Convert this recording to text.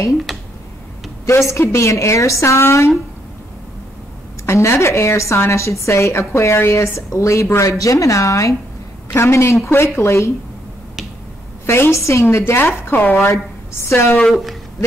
This could be an air sign. Another air sign, I should say, Aquarius, Libra, Gemini, coming in quickly, facing the Death card. So